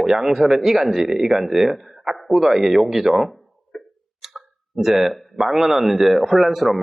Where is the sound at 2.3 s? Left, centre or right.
Centre.